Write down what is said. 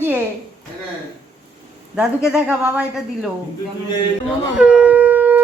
দাদুকে দেখা, বাবা এটা দিল।